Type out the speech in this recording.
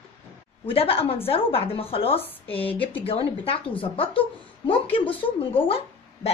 وده بقى منظره بعد ما خلاص جبت الجوانب بتاعته وظبطته. ممكن بصوا من جوه.